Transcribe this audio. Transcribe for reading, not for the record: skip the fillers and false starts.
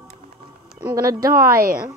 I'm gonna die.